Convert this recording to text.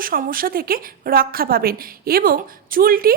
সমস্যা থেকে রক্ষা পাবেন এবং চুলটি।